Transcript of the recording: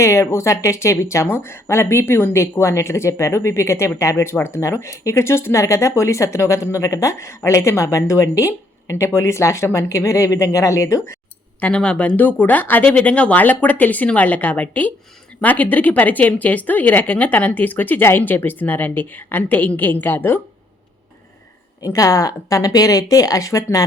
ఒకసారి టెస్ట్ చేయించాము. మళ్ళీ బీపీ ఉంది ఎక్కువ అన్నట్లుగా చెప్పారు. బీపీకి అయితే ట్యాబ్లెట్స్ వాడుతున్నారు. ఇక్కడ చూస్తున్నారు కదా, పోలీస్ అతను ఒక అతను ఉన్నారు కదా, వాళ్ళైతే మా బంధువు అండి. అంటే పోలీసుల ఆశ్రమానికి వేరే విధంగా రాలేదు, తను మా బంధువు కూడా, అదే విధంగా వాళ్ళకు కూడా తెలిసిన వాళ్ళ కాబట్టి మాకిద్దరికి పరిచయం చేస్తూ ఈ రకంగా తనని తీసుకొచ్చి జాయిన్ చేపిస్తున్నారండి. అంతే, ఇంకేం కాదు. ఇంకా తన పేరైతే అశ్వత్.